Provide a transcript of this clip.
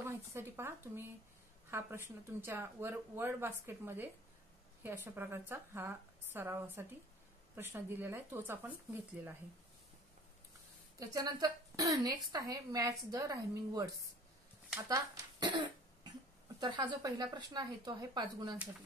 माहितीसाठी पहा, तुम्ही हा प्रश्न तुमच्या वर्ड बास्केटमध्ये हे अशा प्रकारचा हा सरावासाठी प्रश्न दिलेला आहे, तोच आपण घेतलेला आहे. त्याच्यानंतर नेक्स्ट आहे match the rhyming words. आता तर हा जो पहिला प्रश्न आहे तो आहे 5 गुणांसाठी.